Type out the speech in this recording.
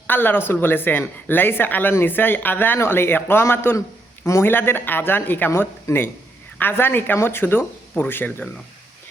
আল্লাহ রসুল বলেছেন, লাইসা আলান নিসাই আযান আলাই ইকামাতুন, মহিলাদের আজান ইকামত নেই, আজান ইকামত শুধু পুরুষের জন্য।